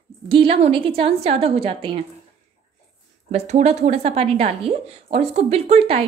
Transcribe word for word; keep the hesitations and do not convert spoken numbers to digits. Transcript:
गीला होने के चांस ज़्यादा हो जाते हैं। बस थोड़ा थोड़ा सा पानी डालिए और इसको बिल्कुल टाइट।